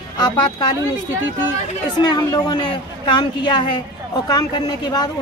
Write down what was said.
आपातकालीन स्थिति थी, इसमें हम लोगों ने काम किया है और काम करने के बाद।